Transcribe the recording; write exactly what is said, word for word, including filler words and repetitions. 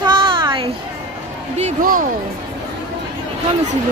Hi! Big hole. Come.